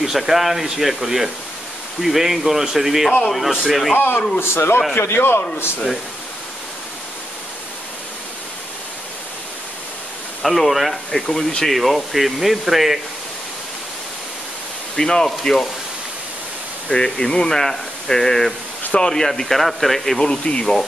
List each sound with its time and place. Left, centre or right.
0.0 s speech: centre
3.9 s speech: left
4.4 s a man's voice: left
10.4 s speech: centre
15.0 s speech: centre
16.9 s speech: centre
20.2 s speech: left